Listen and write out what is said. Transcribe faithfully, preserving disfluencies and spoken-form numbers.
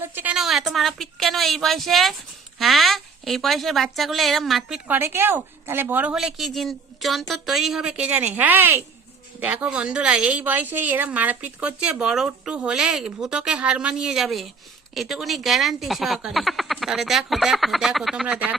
হচ্ছে কেন? এত মারাপিট কেন এই বয়সে? হ্যাঁ, এই বয়সের বাচ্চাগুলো এরম মারপিট করে কেউ? তাহলে বড় হলে কি যন্ত্র তৈরি হবে কে জানে। হ্যাঁ দেখো বন্ধুরা, এই বয়সেই এরম মারপিট করছে, বড় একটু হলে ভূতকে হার মানিয়ে যাবে, এটুকুনি গ্যারান্টি সহকারে। তাহলে দেখো দেখো দেখো তোমরা দেখো।